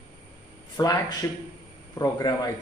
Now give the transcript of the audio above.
Flagship പ്രോഗ്രാമായി.